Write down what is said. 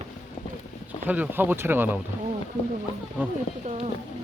화보 촬영하나 보다. 어, 그런가 봐. 어. 예쁘다.